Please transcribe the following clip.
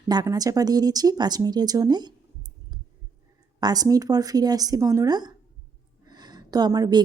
ঢাকনা চাপা দিয়ে দিচ্ছি 5 মিনিটের জন্যে। 5 মিনিট পর ফিরে আসছি বন্ধুরা। তো আমার।